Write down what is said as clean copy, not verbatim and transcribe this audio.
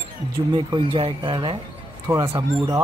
जुम्मे को एंजॉय कर रहे हैं, थोड़ा सा मूड।